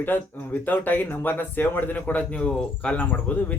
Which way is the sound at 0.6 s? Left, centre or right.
Left.